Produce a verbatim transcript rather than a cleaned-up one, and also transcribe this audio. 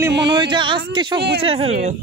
মনে হয় যে আজকে সব গুছিয়ে ফেলবো।